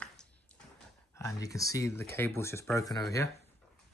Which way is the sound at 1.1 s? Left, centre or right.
Centre.